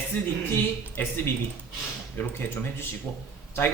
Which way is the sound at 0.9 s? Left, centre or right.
Left.